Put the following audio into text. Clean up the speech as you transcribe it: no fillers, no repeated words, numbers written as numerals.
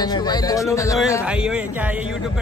Follow भाई, ओए क्या ये यूट्यूब।